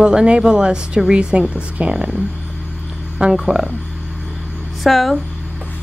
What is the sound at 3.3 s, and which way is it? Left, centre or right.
Speech, centre.